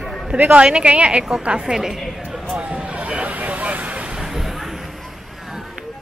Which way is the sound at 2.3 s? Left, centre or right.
Centre.